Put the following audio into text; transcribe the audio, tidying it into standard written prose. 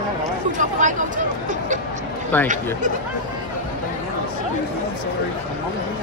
Thank you.